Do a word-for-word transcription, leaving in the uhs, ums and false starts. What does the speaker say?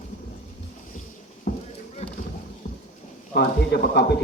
ก่อนที่จะประกอบพิธี